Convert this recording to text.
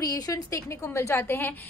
Variations देखने को मिल जाते हैं।